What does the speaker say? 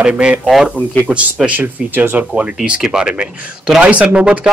बारे में और उनके कुछ स्पेशल फीचर्स और क्वालिटीज के बारे में। तो राही सरनोबत का